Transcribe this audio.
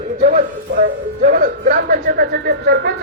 जेव्हा जेव्हा ग्रामपंचायताचे ते सरपंच.